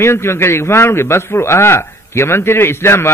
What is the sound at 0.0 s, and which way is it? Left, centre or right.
A man's voice, left.